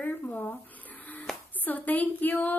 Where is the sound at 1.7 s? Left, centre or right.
Left.